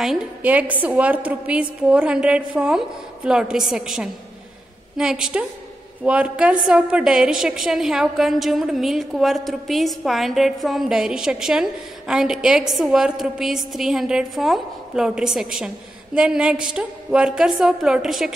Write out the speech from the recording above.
And eggs worth rupees 400 from poultry section. Next, workers of dairy section have consumed milk worth rupees 500 from dairy section and eggs worth rupees 300 from poultry section. Then next, workers of poultry section.